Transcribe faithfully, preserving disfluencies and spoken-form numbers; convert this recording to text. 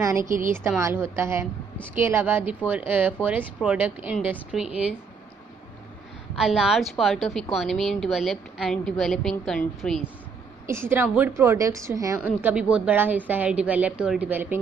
बनाने के लिए इस्तेमाल होता है। इसके अलावा the forest product industry is a large part of economy in developed and developing countries। इसी तरह वुड प्रोडक्ट्स जो हैं, उनका भी बहुत बड़ा हिस्सा है डेवलप्ड और डेवलपिंग।